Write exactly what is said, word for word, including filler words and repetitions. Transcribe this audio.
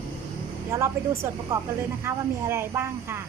เดี๋ยวเราไปดูส่วนประกอบกันเลยนะคะ ว่ามีอะไรบ้างค่ะ